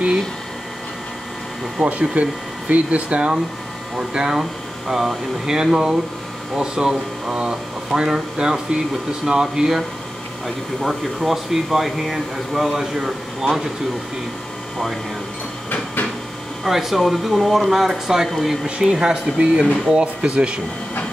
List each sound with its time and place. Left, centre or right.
1.9 s speech: right; by 9.8 s centre
10.4 s speech: centre
16.6 s speech: centre
18.9 s speech: centre